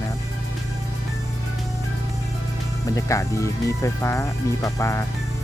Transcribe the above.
นะครับ บรรยากาศดีมีไฟฟ้ามีประปา